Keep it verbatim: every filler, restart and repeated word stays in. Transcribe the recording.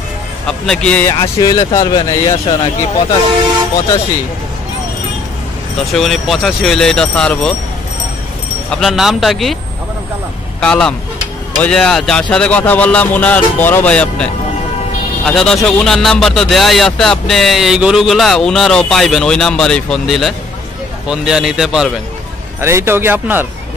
আপনি কি আশি হইলে ছাড়বেন এই আশা নাকি পঁচাশি? পঁচাশি। দর্শক, উনি পঁচাশি হইলে এটা ছাড়বো। আপনার নামটা কি? কালাম। ওই যে যার সাথে কথা বললাম উনার বড় ভাই আপনি। আচ্ছা দর্শক, উনার নাম্বার তো দেয়াই আছে, আপনি এই গরুগুলা উনারও পাইবেন, ওই নাম্বারেই ফোন দিলে ফোন দিয়া নিতে পারবেন। আর এইটাও কি আপনার?